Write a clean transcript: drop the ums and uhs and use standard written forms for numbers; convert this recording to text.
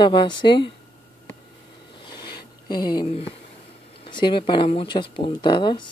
Esta base sirve para muchas puntadas.